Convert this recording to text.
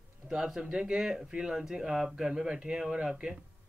तो आप समझें कि फ्रीलांसिंग आप घर में बैठे हैं और आपके।